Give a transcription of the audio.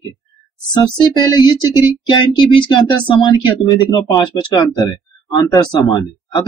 सबसे पहले ये चेक करिए क्या इनके बीच का अंतर समान क्या, तो मैं देख रहा हूँ 5 5 का अंतर है, अंतर समान है।